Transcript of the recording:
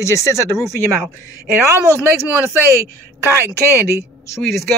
It just sits at the roof of your mouth. It almost makes me want to say cotton candy, sweetest gum.